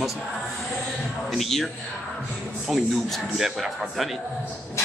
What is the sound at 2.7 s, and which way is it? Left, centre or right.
A man's voice, centre.